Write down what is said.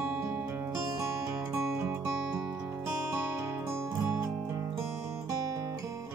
(no speech)